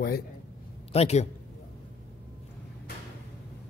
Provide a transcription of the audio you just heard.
Wait. Thank you.